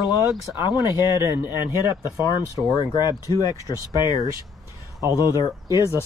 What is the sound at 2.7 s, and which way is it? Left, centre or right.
Speech, left.